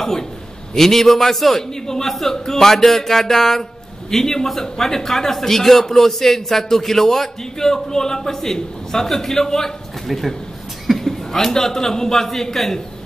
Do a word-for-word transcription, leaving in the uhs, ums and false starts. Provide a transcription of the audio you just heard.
Tahun. Ini bermaksud Ini bermaksud ke pada kadar Ini bermaksud pada kadar sekarang tiga puluh sen satu kilowatt. tiga puluh lapan sen satu kilowatt. Anda telah membazirkan.